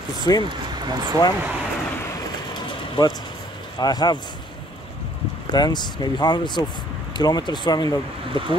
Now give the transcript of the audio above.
To swim and swam, but I have tens, maybe hundreds of kilometers swam in the pool.